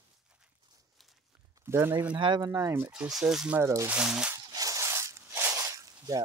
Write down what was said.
Doesn't even have a name, it just says Meadows on it. Got